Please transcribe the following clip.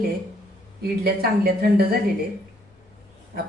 इडल्या चांगल्या थंड झालेल्या आहेत.